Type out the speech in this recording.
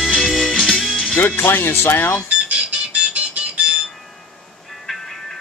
Good clean sound.